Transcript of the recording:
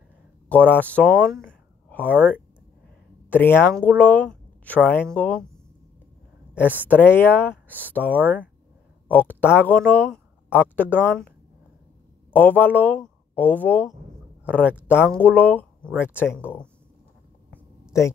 Corazón, heart. Triángulo, triangle. Estrella, star. Octágono, octagon. Óvalo, oval. Rectángulo, rectangle. Thank